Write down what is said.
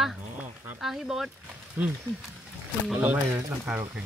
อ๋อครับ อ่ะพี่โบ๊ท ทำให้ร่างกายเราแข็ง